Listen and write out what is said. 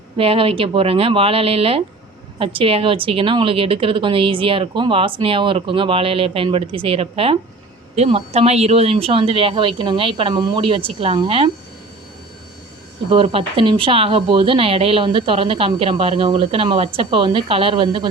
வேக வைக்க போகிறேங்க. வாழை இலையில் வச்சு வேக வச்சிங்கன்னா உங்களுக்கு எடுக்கிறது கொஞ்சம் ஈஸியாக இருக்கும், வாசனையாகவும் இருக்குங்க வாழை இலையை பயன்படுத்தி செய்கிறப்ப. இது மொத்தமாக 20 நிமிஷம் வந்து வேக வைக்கணுங்க. இப்போ நம்ம மூடி வச்சுக்கலாங்க. இப்போ ஒரு 10 நிமிஷம் ஆக போகுது. நான் இடையில வந்து திறந்து காமிக்கிறேன் பாருங்கள் உங்களுக்கு. நம்ம வச்சப்போ வந்து கலர் வந்து கொஞ்சம்.